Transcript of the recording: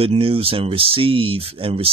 News and receive.